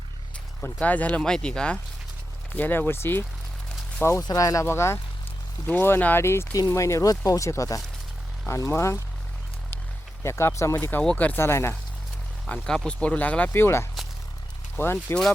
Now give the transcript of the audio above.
पण काय झालं माहिती का, गेल्या वर्षी पाऊस राहिला बघा, 2, 2.5, 3 महिने रोज पाऊस येत होता. आणि मग त्या कापसामध्ये का वकर चालायना आणि कापूस पडू लागला पिवळा. पण पिवळा.